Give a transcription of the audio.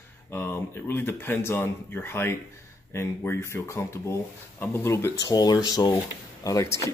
It really depends on your height and where you feel comfortable. I'm a little bit taller, so I like to keep